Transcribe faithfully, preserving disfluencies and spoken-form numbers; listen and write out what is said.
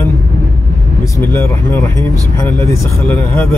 بسم الله الرحمن الرحيم. سبحان الذي سخر لنا هذا.